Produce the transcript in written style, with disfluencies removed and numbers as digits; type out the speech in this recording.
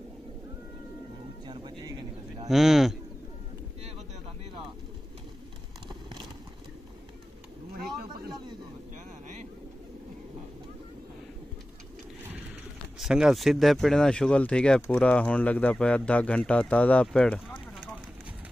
سنگت، سدھے پڑ دا شغل تھی ڳئے پورا، ہݨ لڳدا پئے ادھا گھنٹہ تازہ پڑ۔